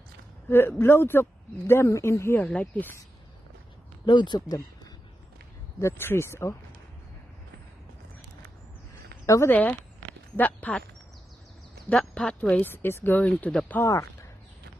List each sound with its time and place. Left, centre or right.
0.5 s speech: left
2.4 s speech: centre
4.0 s speech: left
5.8 s speech: left
9.2 s speech: left
9.5 s speech: centre
12.1 s speech: centre
12.6 s speech: left
13.2 s speech: centre